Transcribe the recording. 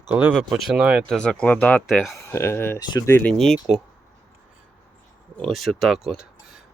Коли ви починаєте закладати сюди лінійку, ось отак от.